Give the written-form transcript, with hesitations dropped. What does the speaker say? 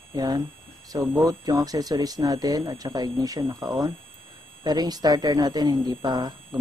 Yan. So both yung accessories natin at saka ignition naka-on. Pero yung starter natin hindi pa.